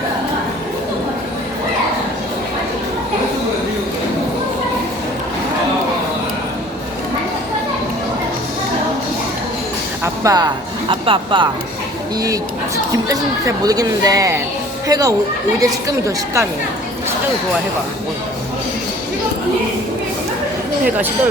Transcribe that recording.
아빠, 아빠, 아빠. 이 김짜신지 잘 모르겠는데 회가 오히려 식감이 더 식감이 좋아, 회가. 회가 식감이.